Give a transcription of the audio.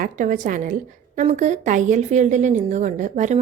Back to our channel. നമുക്ക് തയ്യൽ ഫീൽഡിൽ നിന്നുകൊണ്ട് വരുമാനം.